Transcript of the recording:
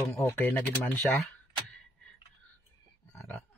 Kung okay na gid man siya. Ara.